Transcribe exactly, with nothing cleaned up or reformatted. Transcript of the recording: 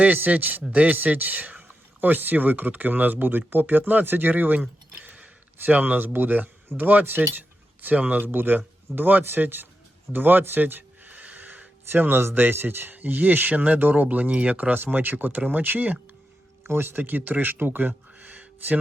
десять, десять. Ось ці викрутки в нас будуть по п'ятнадцять гривень. Ця в нас буде двадцять, ця в нас буде двадцять, двадцять. Це в нас десять. Є ще недороблені якраз мечикотримачі. Ось такі три штуки. Ціна